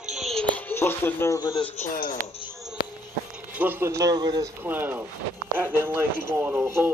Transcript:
What's the nerve of this clown? What's the nerve of this clown? Acting like he going to hold.